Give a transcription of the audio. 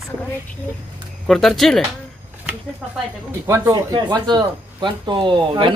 Cortar chile. ¿Y cuánto gana?